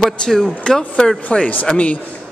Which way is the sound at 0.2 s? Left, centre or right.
Centre.